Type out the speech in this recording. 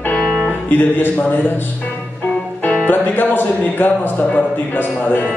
Y de 10 maneras practicamos en mi cama hasta partir las maderas.